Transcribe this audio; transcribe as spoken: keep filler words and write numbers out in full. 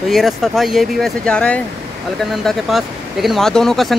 तो ये रास्ता था, ये भी वैसे जा रहा है अलकनंदा के पास, लेकिन वहाँ दोनों का संग।